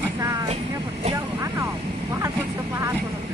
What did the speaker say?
अच्छा, यहाँ पर जाओ, आना, पहाड़ पर से, पहाड़ पर।